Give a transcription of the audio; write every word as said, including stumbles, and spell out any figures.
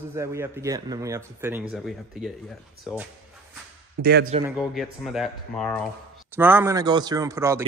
That we have to get, and then we have some fittings that we have to get yet. So Dad's gonna go get some of that tomorrow. Tomorrow I'm gonna go through and put all the